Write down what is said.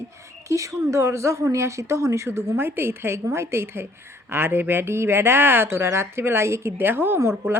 কি সুন্দর, যখনই আসি তখনই শুধু ঘুমাইতেই থাই, ঘুমাইতেই থাই। আরে ব্যাডি ব্যাডা, তোরা রাত্রিবেলা আইয়ে কি দেহ মোর পোলা।